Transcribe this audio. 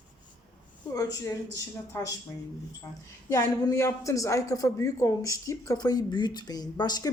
Bu ölçülerin dışına taşmayın lütfen. Yani bunu yaptınız, ay kafa büyük olmuş deyip kafayı büyütmeyin. Başka